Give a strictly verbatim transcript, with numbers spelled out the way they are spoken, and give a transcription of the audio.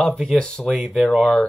Obviously, there are